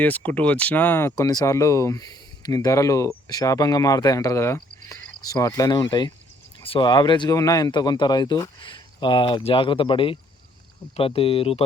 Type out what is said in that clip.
చేసుకుంటూ వచ్చినా కొన్నిసార్లు ధరలు శాపంగా మారుతాయి అంటారు కదా, సో అట్లనే ఉంటాయి. సో యావరేజ్గా ఉన్న ఎంత కొంత రైతు జాగ్రత్త పడి ప్రతి రూపాయి.